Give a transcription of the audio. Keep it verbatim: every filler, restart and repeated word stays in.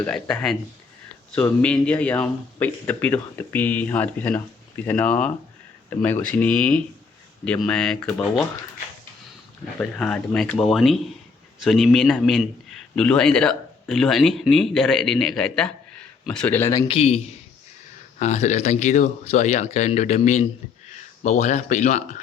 Kat atas kan. So main dia yang baik tepi tu, tepi ha tepi sana. Tepi sana. Dia mai kat sini, dia mai ke bawah. Lepas ha dia mai ke bawah ni. So ni main lah, main. Dulu hak ni tak ada. Dulu hak ni, ni direct dia naik ke atas, masuk dalam tangki. Ha, masuk dalam tangki tu. So air akan daripada main bawah lah, pergi luar.